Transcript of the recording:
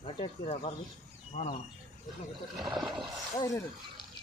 நட்டு எடுத்துக்கிறா பாருங்க. வேணாம் வேணாம். ஏய், இரு, இரு.